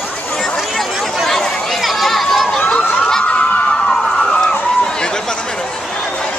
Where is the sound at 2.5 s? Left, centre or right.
Centre.